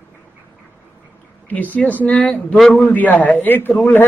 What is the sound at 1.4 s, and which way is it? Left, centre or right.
Speech, left.